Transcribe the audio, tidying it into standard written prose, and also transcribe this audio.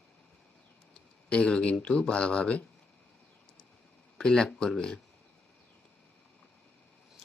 এগুলো কিন্তু ভালোভাবে ফিল আপ করবে।